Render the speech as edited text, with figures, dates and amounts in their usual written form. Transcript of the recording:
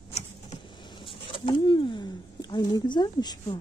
Ay ne güzelmiş bu.